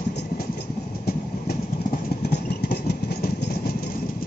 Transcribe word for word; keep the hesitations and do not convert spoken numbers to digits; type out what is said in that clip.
(no speech)